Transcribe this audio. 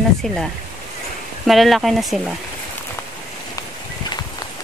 Na sila. Malalaki na sila.